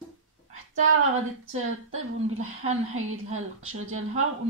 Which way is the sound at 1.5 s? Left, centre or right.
Right.